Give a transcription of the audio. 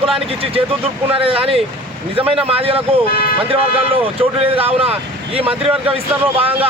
కులానికి ఇచ్చి చేతులు దులుపుకున్నారే కానీ నిజమైన మాదిగలకు మంత్రివర్గంలో చోటు లేదు. కావున ఈ మంత్రివర్గ విస్తరణలో భాగంగా.